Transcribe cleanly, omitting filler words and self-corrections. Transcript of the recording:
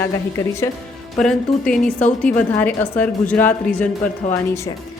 આગાહી કરી છે, પરંતુ તેની સૌથી વધારે અસર ગુજરાત રીજન પર થવાની છે.